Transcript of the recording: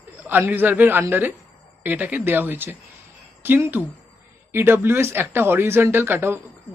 আনরিজার্ভের আন্ডারে এটাকে দেওয়া হয়েছে। কিন্তু ইডব্লিউএস একটা হরিজন্টাল কাট।